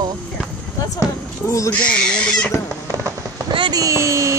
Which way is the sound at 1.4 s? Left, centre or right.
Left.